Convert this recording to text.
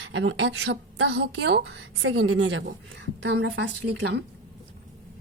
এবং এক সপ্তাহকেও সেকেন্ডে নিয়ে যাব। তো আমরা ফার্স্ট লিখলাম।